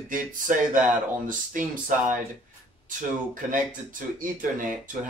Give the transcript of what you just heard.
It did say that on the Steam side to connect it to Ethernet to